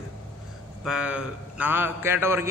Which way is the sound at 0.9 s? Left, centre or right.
Centre.